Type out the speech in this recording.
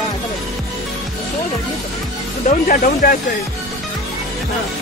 Down जा, down जायचं आहे.